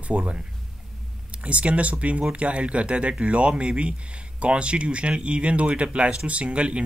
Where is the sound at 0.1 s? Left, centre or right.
Right.